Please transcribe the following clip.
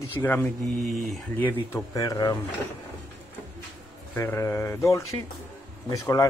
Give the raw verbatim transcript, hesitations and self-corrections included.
Dieci grammi di lievito per, per dolci, mescolare.